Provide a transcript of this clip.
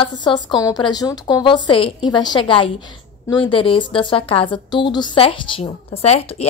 Faça suas compras junto com você e vai chegar aí no endereço da sua casa tudo certinho, tá certo? E